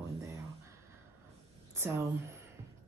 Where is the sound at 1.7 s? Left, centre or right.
Centre.